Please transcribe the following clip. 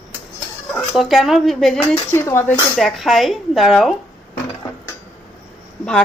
তো কেন ভেজে নিচ্ছি তোমাদেরকে দেখাই, দাঁড়াও।